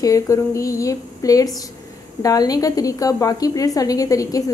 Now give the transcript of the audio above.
Share करूँगी। ये plates डालने का तरीका बाकी प्लेट्स डालने के तरीके से।